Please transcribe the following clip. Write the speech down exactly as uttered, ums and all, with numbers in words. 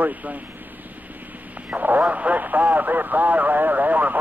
One six five, be advised, I have the helmet.